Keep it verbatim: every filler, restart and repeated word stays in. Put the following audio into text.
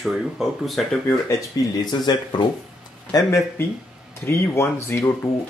Show you how to set up your H P LaserJet Pro M F P three one zero two.